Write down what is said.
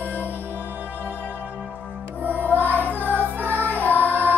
Ooh, I close my eyes.